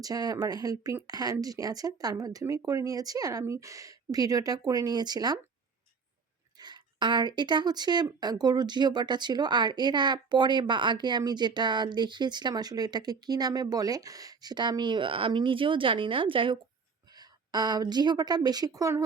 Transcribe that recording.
মানে helping hand যিনি আছেন তার মাধ্যমেই করে নিয়েছি। আর আমি ভিডিওটা করে নিয়েছিলাম। আর এটা হচ্ছে গরুর জিহ্বাটা ছিল। আর এরা পরে বা আগে আমি যেটা দেখিয়েছিলাম আসলে এটাকে কি নামে বলে সেটা আমি আমি নিজেও জানি না। যাই হোক, জিহ্বাটা বেশিক্ষণ।